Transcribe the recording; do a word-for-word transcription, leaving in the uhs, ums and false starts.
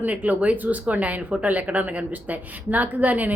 ఇంటర్నెట్లో పోయి చూసుకోండి, ఆయన ఫోటోలు ఎక్కడన్నా కనిపిస్తాయి. నాకుగా నేను.